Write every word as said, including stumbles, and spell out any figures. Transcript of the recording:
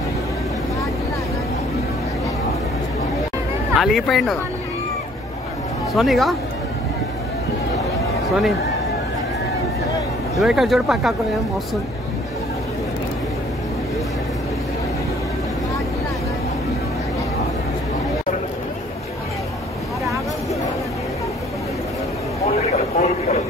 అలిగిపోయిండు సోనీగా. Sony ఇగో ఇక్కడ చూడు, పక్కకు ఏం వస్తుంది.